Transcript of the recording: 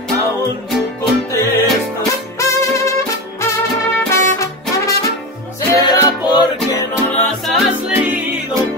Aún tu contestación. Será porque no las has leído.